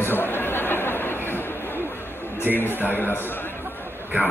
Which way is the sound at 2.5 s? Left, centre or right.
Left.